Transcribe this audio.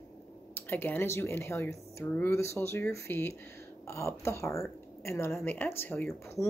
Again, as you inhale, you're through the soles of your feet, up the heart, and then on the exhale, you're pulling.